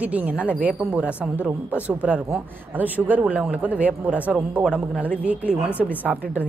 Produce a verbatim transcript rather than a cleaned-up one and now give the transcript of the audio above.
ஊற்றிட்டிங்கன்னா அந்த வேப்பம்பூ ரசம் வந்து ரொம்ப சூப்பராக இருக்கும். அதுவும் சுகர் உள்ளவங்களுக்கு வந்து வேப்பம்பூ ரசம் ரொம்ப உடம்புக்கு நல்லது. வீக்லி ஒன்ஸ் இப்படி சாப்பிட்டுட்டு.